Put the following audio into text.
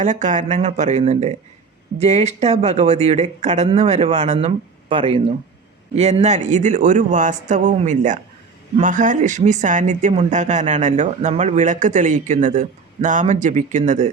പല കാരണങ്ങൾ പറയുന്നുണ്ട്. ജ്യേഷ്ഠ ഭഗവതിയുടെ കടന്നുവരവാണെന്നും പറയുന്നു. എന്നാൽ ഇതിൽ ഒരു വാസ്തവവുമില്ല. മഹാലക്ഷ്മി സാന്നിധ്യമുണ്ടാകാനാണല്ലോ നമ്മൾ വിളക്ക് തെളിയിക്കുന്നത്, നാമം ജപിക്കുന്നത്.